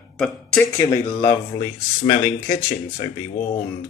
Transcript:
Particularly lovely smelling kitchen, so be warned.